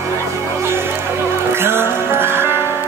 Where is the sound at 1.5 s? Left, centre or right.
Right.